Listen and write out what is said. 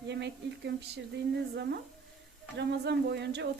Yemek ilk gün pişirdiğiniz zaman Ramazan boyunca o.